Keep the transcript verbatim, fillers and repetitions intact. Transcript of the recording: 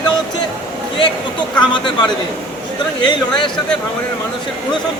এটা হচ্ছে কে কত কামাতে পারবে। সুতরাং এই লড়াইয়ের সাথে ভাঙড়ের মানুষের কোনো সম্পর্ক।